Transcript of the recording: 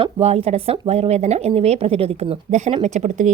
വായു തടസ്സം, വയറുവേദന എന്നിവയെ പ്രതിരോധിക്കുന്നു. ദഹനം മെച്ചപ്പെടുത്തുകയും.